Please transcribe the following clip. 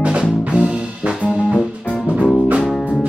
(no speech)